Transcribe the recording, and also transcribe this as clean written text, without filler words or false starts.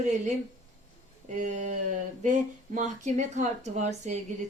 Görelim. Ve mahkeme kartı var sevgili.